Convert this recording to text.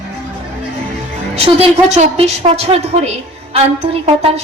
সুদীর্ঘ 24 বছর ধরে আন্তরিকতার।